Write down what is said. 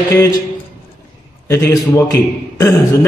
It is working. The